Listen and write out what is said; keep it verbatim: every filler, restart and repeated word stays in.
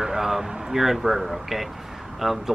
Um, your inverter, okay? Um, the